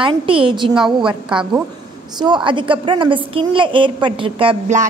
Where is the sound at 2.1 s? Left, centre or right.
Centre.